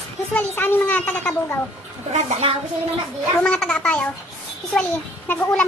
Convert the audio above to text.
Usually, sa aming mga taga-Cabugao o mga taga-Apayao, usually, nag-uulam.